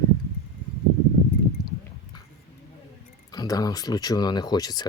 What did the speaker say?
В даному случае воно не хочеться.